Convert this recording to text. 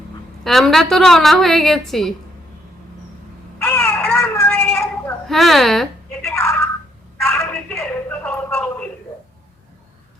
আমরা তো রওনা হয়ে গেছি। হ্যাঁ।